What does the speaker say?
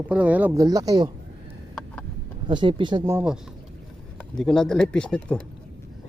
Pala, wala, lalaki oh. Kasi yung fishnet mga boss. Hindi ko nadala yung fishnet ko.